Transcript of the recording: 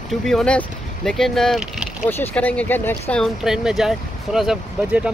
To be honest, लेकिन कोशिश करेंगे कि नेक्स्ट टाइम हम ट्रेन में जाए, थोड़ा सा बजट।